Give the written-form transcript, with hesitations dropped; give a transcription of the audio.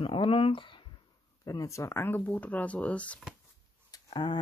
In Ordnung, wenn jetzt so ein Angebot oder so ist.